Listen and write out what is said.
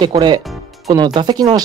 で、これ、この座席の